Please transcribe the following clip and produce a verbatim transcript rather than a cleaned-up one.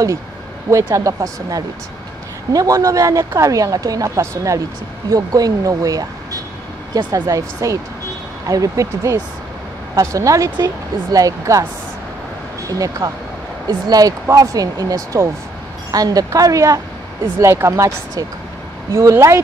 Weetaaga personality. Ne bw'onobeera ne career nga tolina personality, you're going nowhere. Just as I've said, I repeat this: personality is like gas in a car, is like paraffin in a stove, and the career is like a matchstick. You light.